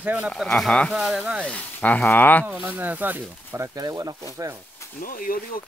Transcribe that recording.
Sea una persona avanzada de edad. Ajá. No, no es necesario para que dé buenos consejos. No, yo digo.